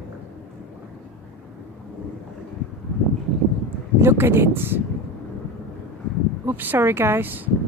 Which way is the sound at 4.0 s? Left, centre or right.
Right.